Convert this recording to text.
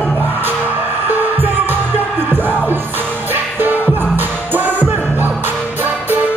Tell 'em I got the juice. Wait a minute.